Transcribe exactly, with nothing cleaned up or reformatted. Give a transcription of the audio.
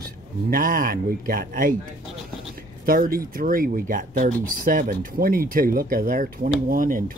Nine, we've got eight. thirty-three, we got thirty-seven. twenty-two, look at there, twenty-one and